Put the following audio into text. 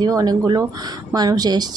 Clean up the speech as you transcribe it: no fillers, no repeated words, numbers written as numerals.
অনেকগুলো মানুষ এসছে।